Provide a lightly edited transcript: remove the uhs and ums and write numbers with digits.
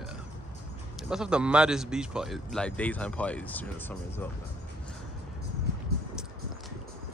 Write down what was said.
Yeah. They must have the maddest beach parties, like daytime parties during the summer as well, man.